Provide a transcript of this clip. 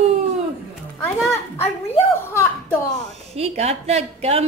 I got a real hot dog. She got the gummy.